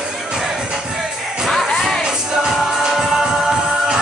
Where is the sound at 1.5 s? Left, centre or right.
Centre.